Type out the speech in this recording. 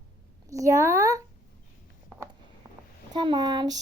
Ya. Tamam.